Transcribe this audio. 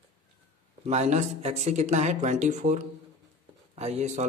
Minus XC कितना है 24। आइए सॉल्व।